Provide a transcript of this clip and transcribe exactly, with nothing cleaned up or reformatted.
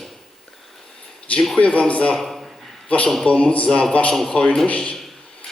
Dziękuję Wam za Waszą pomoc, za Waszą hojność.